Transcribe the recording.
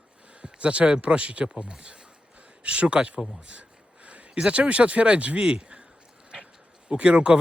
Zacząłem prosić o pomoc, szukać pomocy. I zaczęły się otwierać drzwi. Ukierunkowywać.